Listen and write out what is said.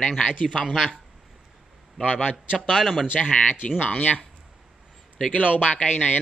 Đang thả chi phong ha. Rồi và sắp tới là mình sẽ hạ chuyển ngọn nha. Thì cái lô 3 cây này.